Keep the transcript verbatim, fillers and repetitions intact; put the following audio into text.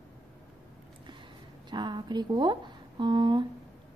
자, 그리고 어,